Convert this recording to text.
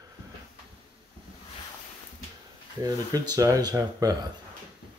And a good size half bath.